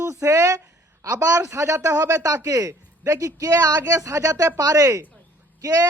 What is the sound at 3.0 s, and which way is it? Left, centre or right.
Speech, right.